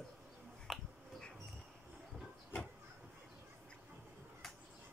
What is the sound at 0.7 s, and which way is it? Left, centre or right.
Finger snapping, centre.